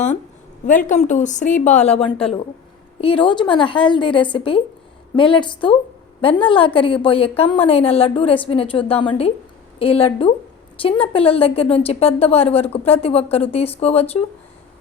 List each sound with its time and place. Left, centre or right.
0.7 s a woman's voice: left